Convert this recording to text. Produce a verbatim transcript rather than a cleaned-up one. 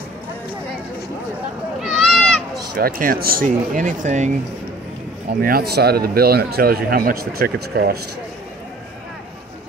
See, I can't see anything on the outside of the building that tells you how much the tickets cost.